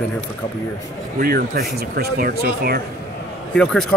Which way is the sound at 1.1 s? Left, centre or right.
Right.